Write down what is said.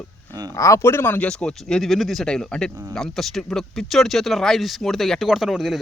ఆ పొడిని మనం చేసుకోవచ్చు. ఏది వెన్ను తీసే టైంలో అంటే అంత ఇప్పుడు పిచ్చోడి చేతిలో రాయి తీసుకుని కొడితే ఎట్ట కొడతాడో తెలియదు.